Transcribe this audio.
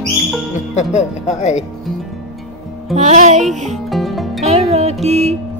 Hi. Hi. Hi, Rocky.